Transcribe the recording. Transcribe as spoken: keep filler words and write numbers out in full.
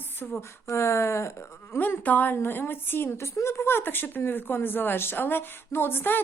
Е, ментально, емоційно. Тобто, ну, не буває так, що ти ні від кого не залежиш. Але, ну, от знаєте,